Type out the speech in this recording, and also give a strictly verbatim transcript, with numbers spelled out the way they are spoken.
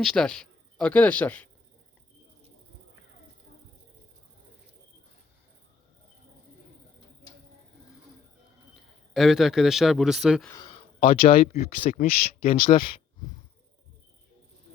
Gençler, arkadaşlar. Evet arkadaşlar, burası acayip yüksekmiş gençler.